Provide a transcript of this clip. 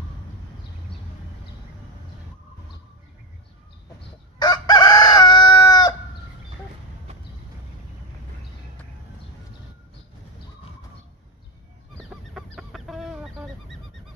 (no speech)